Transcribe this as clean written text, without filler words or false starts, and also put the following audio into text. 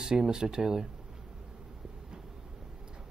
See Mr. Taylor.